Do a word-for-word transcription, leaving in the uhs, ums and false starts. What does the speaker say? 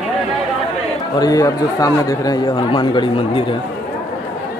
और ये अब जो सामने देख रहे हैं ये हनुमानगढ़ी मंदिर है।